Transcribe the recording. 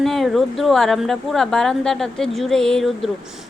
রৌদ্র, আর আমরা পুরা বারান্দাটাতে জুড়ে এই রৌদ্র।